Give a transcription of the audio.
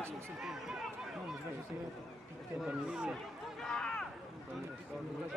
Não, mas vai ser.